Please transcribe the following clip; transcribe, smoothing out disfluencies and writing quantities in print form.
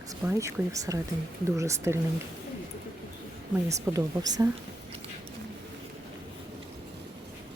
З баєчкою всередині. Дуже стильненький. Мені сподобався.